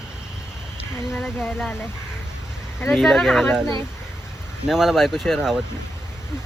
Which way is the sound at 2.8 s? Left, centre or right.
Centre.